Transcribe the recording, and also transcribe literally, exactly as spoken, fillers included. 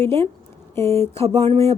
Böyle e, kabarmaya.